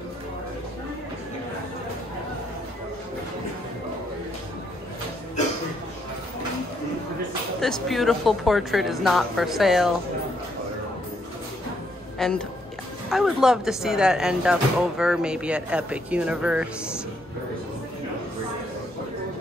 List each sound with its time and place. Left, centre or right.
7.6 s speech: centre
12.2 s speech: centre